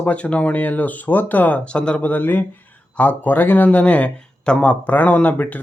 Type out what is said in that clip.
ಚುನಾವಣೆಯಲ್ಲೂ ಸೋತ ಸಂದರ್ಭದಲ್ಲಿ ಆ ಕೊರಗಿನಿಂದನೇ ತಮ್ಮ ಪ್ರಾಣವನ್ನು.